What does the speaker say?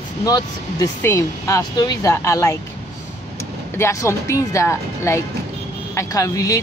Not the same. Our stories are alike. There are some things that like I can relate.